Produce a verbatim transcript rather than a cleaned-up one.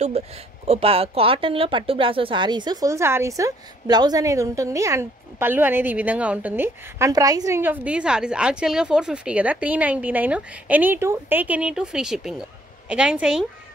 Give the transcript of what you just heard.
కాటన్లో పట్టు brasso saris, full saris, blouse అనేది ఉంటుంది అండ్ పళ్ళు అనేది ఈ విధంగా ఉంటుంది. And price range of the sarees యాక్చువల్గా ఫోర్ ఫిఫ్టీ కదా, three ninety nine. Any two take any two free shipping. Again saying.